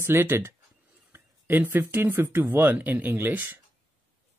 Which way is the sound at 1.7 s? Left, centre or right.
Right.